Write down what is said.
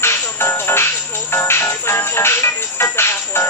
Do some like volume controls. It's like I plugged it in and it skipped to halfway.